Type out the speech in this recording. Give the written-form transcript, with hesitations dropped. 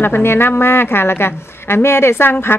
แล้วเพิ่นแนะนำมาค่ะ แล้วก็แม่ได้สั่งผัก